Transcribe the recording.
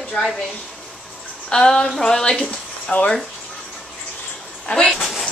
Driving. Probably like an hour. Wait.